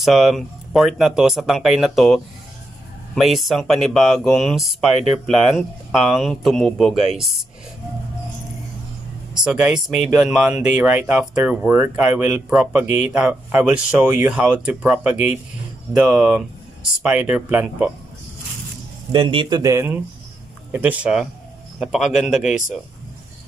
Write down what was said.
Sa part na to, sa tangkay na to, may isang panibagong spider plant ang tumubo, guys. So guys, maybe on Monday right after work, I will show you how to propagate the spider plant po. Then dito din, ito siya. Napakaganda, guys, oh.